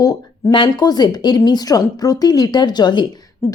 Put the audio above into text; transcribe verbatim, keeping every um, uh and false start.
ও mancozeb এর মিশ্রণ প্রতি লিটার জলে।